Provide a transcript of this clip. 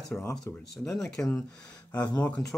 Afterwards, and then I can have more control.